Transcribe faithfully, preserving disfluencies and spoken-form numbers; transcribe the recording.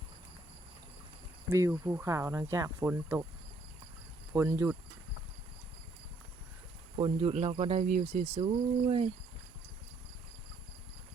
วิวภูเขาหลังจากฝนตก ฝนหยุด ฝนหยุดเราก็ได้วิวสวยๆ